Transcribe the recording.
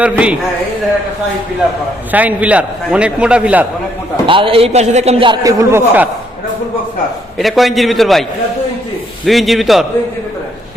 Free. হ্যাঁ, এই দেখেন একটা শাহী পিলার করা। শাইন পিলার, অনেক মোটা পিলার। অনেক মোটা। আর এই পাশে দেখলাম যে আরেকটি ফুল বক্স খাট। এটা ফুল বক্স খাট। এটা কয় ইঞ্চির ভিতর ভাই? এটা 2 ইঞ্চি। 2 ইঞ্চির ভিতর। 2 ইঞ্চির ভিতরে।